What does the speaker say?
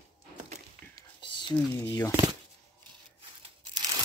Всю ее.